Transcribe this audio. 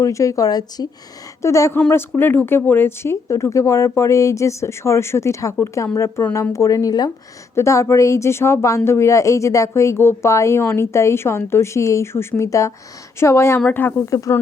পরিচয় করাচ্ছি। তো দেখো আমরা স্কুলে ঢুকে পড়েছি। তো ঢুকে পড়ার পরে এই যে সরস্বতী ঠাকুরকে আমরা প্রণাম করে নিলাম। তো তারপরে এই যে সব বান্ধবীরা, এই যে দেখো এই গোপা, এই অনিতা, এই সন্তোষী, এই সুস্মিতা, সবাই আমরা ঠাকুরকে প্রণাম।